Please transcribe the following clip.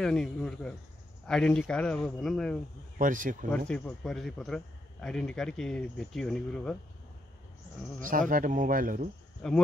अनि उनीहरूको identity card, अब भनौँ न परिचय पत्र, आइडेन्टिटी कार्ड के भेटियो भन्ने कुरो भयो। साथबाट मोबाइलहरू।